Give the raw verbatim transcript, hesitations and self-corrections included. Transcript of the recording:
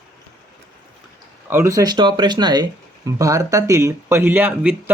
अडुसष्टावा प्रश्न आहे, भारतातील पहिल्या वित्त.